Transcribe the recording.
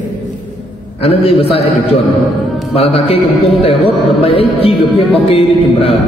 អានេះគឺវិស័យឯកជន បើថាគេកំពុងតែរត់ដើម្បីអីជីវភាពរបស់គេរីកចម្រើន។